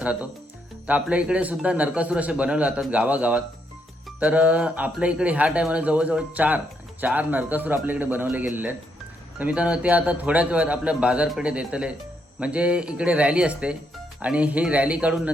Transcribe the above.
राहतो. तर आपल्या इकडे सुद्धा नरकासूर असे बनवले जातात गावागावात. तर आपल्या इकडे ह्या टायमाला जवळजवळ चार चार नरकासूर आपल्या इकडे बनवले गेलेले आहेत. तर मित्रांनो, ते आता थोड्याच वेळात आपल्या बाजारपेठेत येतले. म्हणजे इकडे रॅली असते आणि ही रॅली काढून.